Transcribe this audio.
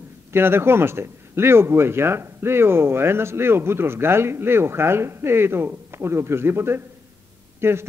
Και να δεχόμαστε. Λέει ο Γκουεγιάρ, λέει ο ένας, λέει ο Μπούτρος Γκάλι, λέει ο Χάλι, λέει οποιοσδήποτε και